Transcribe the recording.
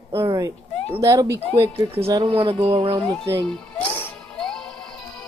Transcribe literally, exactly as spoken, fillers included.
Alright, that'll be quicker because I don't want to go around the thing.